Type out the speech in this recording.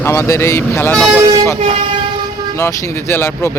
আমাদের এই ভেলানগরের কথা, নরসিংদী জেলার প্রবেশ।